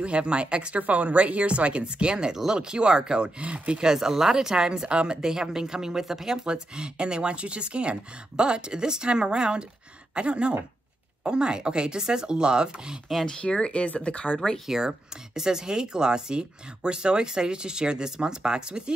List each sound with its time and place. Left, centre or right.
0.0 s speech: right
0.7 s speech: right
3.4 s speech: right
3.8 s speech: centre
4.6 s speech: right
5.2 s speech: centre
6.4 s speech: right
13.4 s speech: left
14.7 s speech: centre; by 18.9 s right